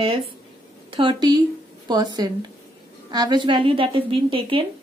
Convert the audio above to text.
Is 30%. Average value that has been taken.